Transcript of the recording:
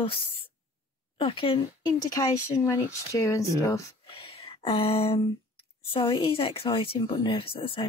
Us like an indication when it's due and stuff. So it is exciting but nervous at the same